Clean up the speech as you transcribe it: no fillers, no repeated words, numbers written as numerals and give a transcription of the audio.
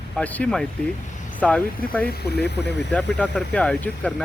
अशी माहिती सावित्रीबाई फुले पुणे विद्यापीठातर्फे आयोजित करण्यात.